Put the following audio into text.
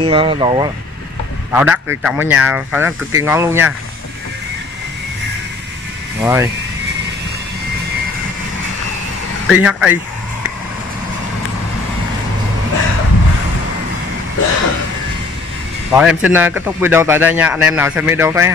Đồ đậu đất thì trồng ở nhà phải nó cực kỳ ngon luôn nha. Rồi IHI. Rồi em xin kết thúc video tại đây nha. Anh em nào xem video thấy.